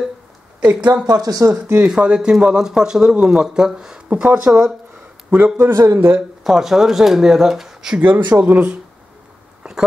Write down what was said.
Eklem parçası diye ifade ettiğim bağlantı parçaları bulunmakta. Bu parçalar bloklar üzerinde, parçalar üzerinde ya da şu görmüş olduğunuz